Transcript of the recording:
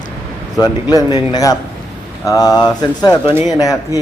ส่วนอีกเรื่องหนึ่งนะครับ เซ็นเซอร์ตัวนี้นะครับที่